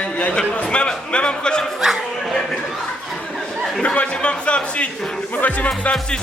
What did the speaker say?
Ми хочемо вам сообщить.